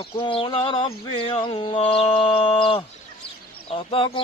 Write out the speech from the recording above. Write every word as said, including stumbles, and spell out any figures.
يقول ربي الله. أتقول.